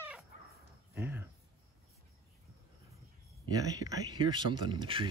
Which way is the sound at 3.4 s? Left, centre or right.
Centre.